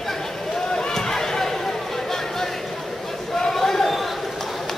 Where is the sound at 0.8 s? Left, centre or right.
Centre.